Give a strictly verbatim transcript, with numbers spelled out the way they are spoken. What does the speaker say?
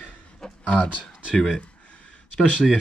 add to it, especially if